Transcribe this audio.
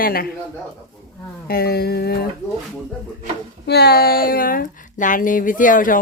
นั่นน่ะ เออ เย้ ด่านนี้ไปเที่ยวชม